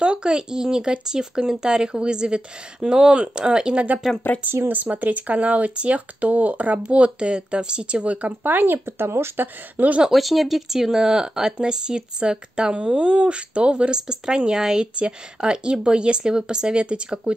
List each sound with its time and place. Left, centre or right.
0.0 s speech: right
4.9 s speech: right
8.5 s speech: right
10.0 s speech: centre; by 17.3 s right